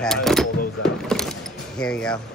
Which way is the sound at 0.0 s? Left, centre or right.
Centre.